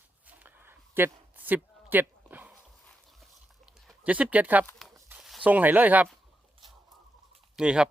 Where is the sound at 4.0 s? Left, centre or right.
Centre.